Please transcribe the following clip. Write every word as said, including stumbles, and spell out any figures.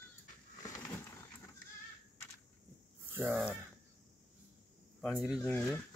चार, पांजरी जंगी।